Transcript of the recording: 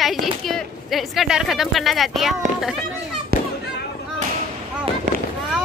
इसका डर खत्म करना चाहती है।